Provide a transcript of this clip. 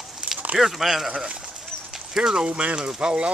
Here's the man. Here's the old man that'll fall off.